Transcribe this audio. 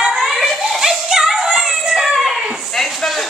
It's got one.